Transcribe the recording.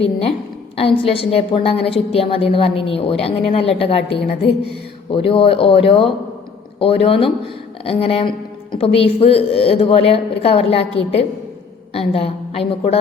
പിന്നെ ആ insulation tape കൊണ്ട് അങ്ങനെ ചുറ്റിയാൽ മതി എന്ന് പറഞ്ഞിനി. ഓരങ്ങനെ നല്ല കാട്ടിക്കണത്. ഓരോന്നും ഇങ്ങനെ ഇപ്പോൾ ബീഫ് ഇതുപോലെ ഒരു കവറിലാക്കിയിട്ട് എന്താ അതിന്മേൽ കൂടെ.